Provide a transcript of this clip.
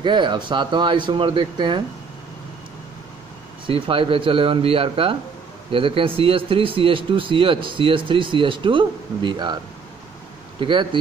ठीक है, अब सातवां आइसोमर देखते हैं C5H11Br का। ये देखें CH3 CH2 CH CH3 CH2 Br। ठीक है, तो।